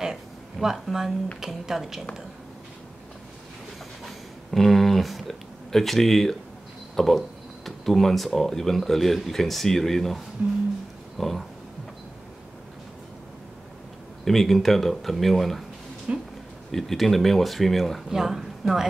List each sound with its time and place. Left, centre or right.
0.0 s speech: centre
4.0 s a sound: centre
5.7 s speech: centre
11.1 s a sound: centre
14.2 s speech: centre
16.1 s speech: right
16.7 s a woman's voice: centre